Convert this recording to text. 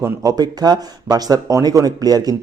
এখন অপেক্ষা, বার্সার অনেক অনেক প্লেয়ার কিন্তু।